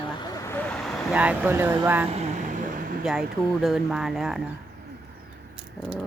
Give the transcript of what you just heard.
ยายก็เลยว่า ยายทู่เดินมาแล้วนะ